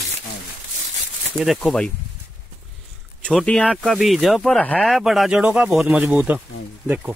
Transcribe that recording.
ये देखो भाई, छोटी आंख का बीज है पर है बड़ा, जड़ों का बहुत मजबूत। देखो।